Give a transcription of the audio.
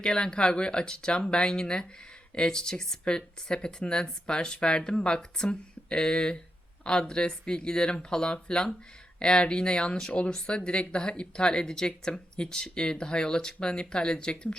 Gelen kargoyu açacağım. Ben yine çiçek sepetinden sipariş verdim. Baktım adres bilgilerim falan filan. Eğer yine yanlış olursa direkt daha iptal edecektim. Hiç daha yola çıkmadan iptal edecektim.